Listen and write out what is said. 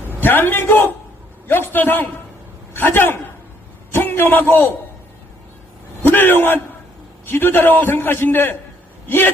대한민국 역사상 가장 청렴하고 훌륭한 지도자라고 생각하신데 이에.